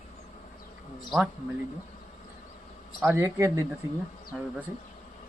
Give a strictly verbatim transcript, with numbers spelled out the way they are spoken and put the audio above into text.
વાત મળી ગયો. આજે એક જ દી નથી ગયા. હવે પછી.